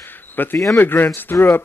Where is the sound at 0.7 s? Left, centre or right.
Left.